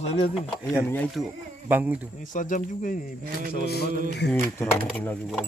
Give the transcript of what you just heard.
Saya lihat ini. Iya, anunya itu, bangku itu. Ini sajam juga ini, bisa disalahgunakan ini. Ini terang mungkin lagi, Bang.